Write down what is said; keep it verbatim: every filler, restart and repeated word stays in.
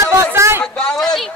Bonsai.